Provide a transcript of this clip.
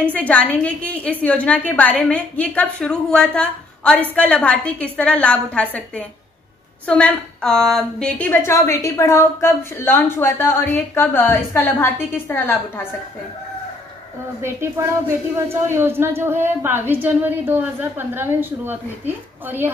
इनसे जानेंगे कि इस योजना के बारे में ये कब शुरू हुआ था और इसका लाभार्थी किस तरह लाभ उठा सकते हैं। सो मैम, बेटी बचाओ बेटी पढ़ाओ कब लॉन्च हुआ था और ये कब इसका लाभार्थी किस तरह लाभ उठा सकते हैं? तो बेटी पढ़ाओ बेटी बचाओ योजना जो है 22 जनवरी 2015 में शुरुआत हुई थी और ये।